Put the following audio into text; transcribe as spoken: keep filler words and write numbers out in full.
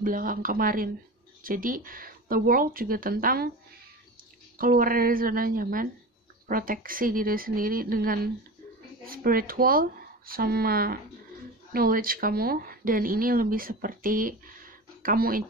Belakang kemarin. Jadi The World juga tentang keluar dari zona nyaman, proteksi diri sendiri dengan spiritual sama knowledge kamu, dan ini lebih seperti kamu.